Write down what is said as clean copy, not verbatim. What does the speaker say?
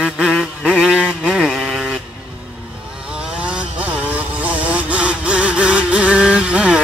(no speech)